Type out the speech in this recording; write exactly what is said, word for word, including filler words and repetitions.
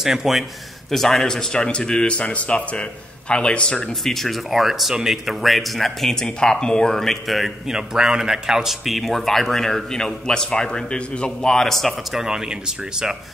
Standpoint, designers are starting to do this kind of stuff to highlight certain features of art, so make the reds in that painting pop more, or make the you know brown in that couch be more vibrant or you know less vibrant. There's, there's a lot of stuff that's going on in the industry. So.